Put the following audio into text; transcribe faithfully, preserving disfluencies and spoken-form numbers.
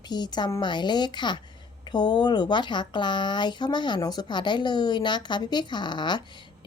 พี่จำหมายเลขค่ะ โทรหรือว่าทักไลน์เข้ามาหาน้องสุภาได้เลยนะคะพี่ๆขา